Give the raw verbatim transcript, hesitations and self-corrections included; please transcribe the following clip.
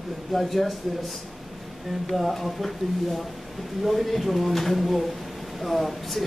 And digest this, and uh, I'll put the, uh, put the Yoga Nidra on, and then we'll uh, see.